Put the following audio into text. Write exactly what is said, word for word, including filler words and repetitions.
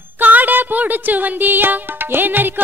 காடை புடிச்சு வந்தியா ஏ நரிக்கோ.